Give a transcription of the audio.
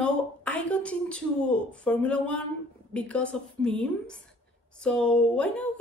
I got into Formula One because of memes, so why not?